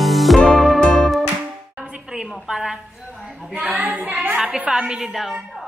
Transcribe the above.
Si Primo, para happy family daw.